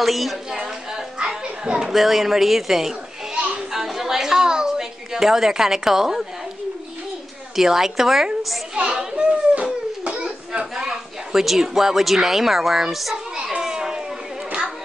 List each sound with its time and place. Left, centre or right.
0.0 s a woman's voice: centre
0.7 s a sound: centre
1.4 s speech: centre
3.7 s a sound: centre
7.5 s a child's voice: centre
8.7 s children playing: right
10.0 s a sound: right
11.4 s a child's voice: centre
13.6 s children playing: centre